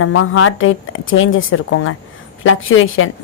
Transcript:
நம்ம heart rate changes இருக்குங்க, fluctuation.